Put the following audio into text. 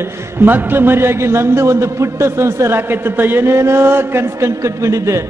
ಮಕ್ಳು ಮರಿಯಾಗಿ ನಂದು ಒಂದು ಪುಟ್ಟ ಸಂಸಾರ ಆಕೈತಂತ ಏನೇನೋ ಕನ್ಸ್ ಕಂಡು ಕಟ್ಕೊಂಡಿದ್ದೆ.